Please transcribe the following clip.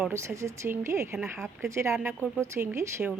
বড় সাইজের চিংড়ি, এখানে হাফ কেজি রান্না করব চিংড়ি, সে।